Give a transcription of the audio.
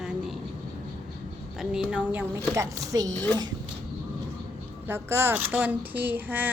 นี่ ตอนนี้น้องยังไม่กัดสี แล้วก็ต้นที่